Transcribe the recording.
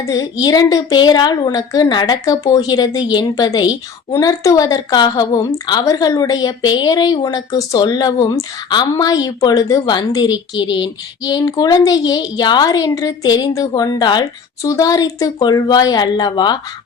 இரண்டு பேரால் உனக்கு நடக்கப் போகிறது என்பதை உணர்த்துவதற்காகவும் அவர்களுடைய பெயரை உனக்கு சொல்லவும் அம்மா இப்பொழுது வந்திருக்கிறேன். என் குழந்தையே, யார் என்று தெரிந்து கொண்டால் சுதாரித்து கொள்வாய் அல்லவா?